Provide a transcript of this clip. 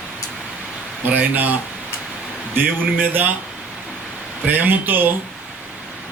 మరి ఆయన దేవుని మీద ప్రేమతో.